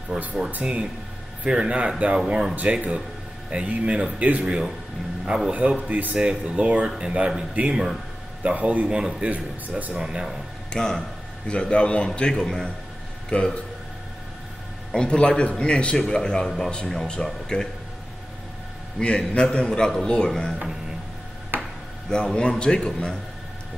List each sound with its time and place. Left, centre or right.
0.1 s speech: centre
1.5 s speech: centre
2.1 s speech: centre
2.5 s speech: right
5.2 s a man's voice: centre
5.9 s speech: right
10.0 s speech: centre
10.7 s a man's voice: centre
13.3 s a man's voice: left
14.9 s a man's voice: centre
18.9 s speech: left
21.5 s a sound: right
22.1 s speech: centre